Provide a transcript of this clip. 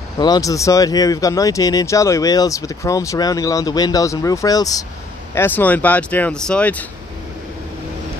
Along to the side here we've got 19-inch alloy wheels with the chrome surrounding along the windows and roof rails. S-line badge there on the side.